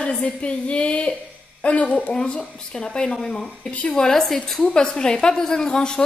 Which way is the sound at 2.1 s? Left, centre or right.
Left.